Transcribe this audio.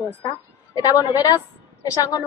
ezta? Eta, bueno, beraz, esango.